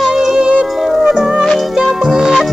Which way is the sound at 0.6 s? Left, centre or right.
Centre.